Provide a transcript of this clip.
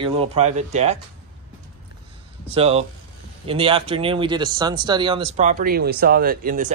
Your little private deck. So in the afternoon, we did a sun study on this property, and we saw that in this